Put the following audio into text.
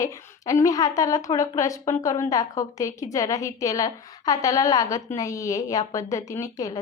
आणि मी हाताला थोडं क्रश पण करून दाखवते की जराही तेल हाताला लागत नाही आहे या पद्धतीने केलं.